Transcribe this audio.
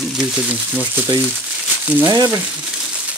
9.11. Может, это и на R.